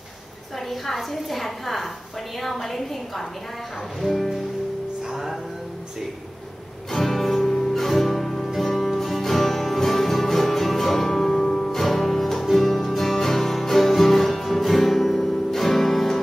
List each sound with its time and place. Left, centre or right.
0.7 s a woman's voice: centre
5.1 s music: centre
6.9 s music: centre
11.7 s music: centre